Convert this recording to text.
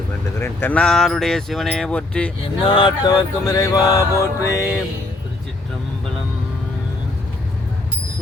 வேண்டுகிறேன். தென்னாருடைய சிவனே போற்றி, எந்நாட்டவர்க்கும் இறைவா போற்றி. திருச்சிற்றம்பலம்.